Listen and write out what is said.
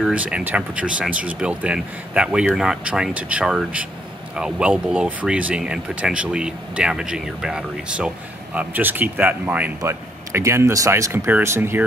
And temperature sensors built in. That way you're not trying to charge well below freezing and potentially damaging your battery. So just keep that in mind. But again, the size comparison here.